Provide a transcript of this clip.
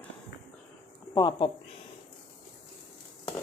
അപ്പം.